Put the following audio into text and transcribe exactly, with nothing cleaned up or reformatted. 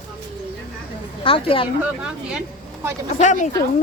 เอาเขียน เพิ่มเอาเขียนคอยจะ เอาเพิ่มอีกถุง